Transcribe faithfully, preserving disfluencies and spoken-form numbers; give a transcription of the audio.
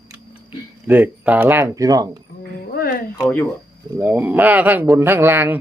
เด็กตาล่างพี่น้อง โอ้ย เขาอยู่บ่ แล้วมาทั้งบนทั้งล่าง